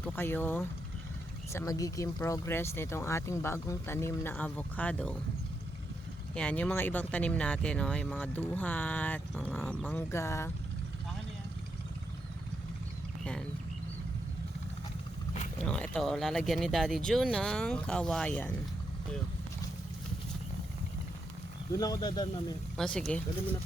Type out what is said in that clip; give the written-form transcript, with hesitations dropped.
Ko kayo sa magiging progress nitong ating bagong tanim na avocado. Yan, yung mga ibang tanim natin, oh, yung mga duhat, mga mangga. Yan. Oh, ito, lalagyan ni Daddy June ng kawayan. Ayo. Doon ako dadaan, mami. Oh, sige. Dali mo na.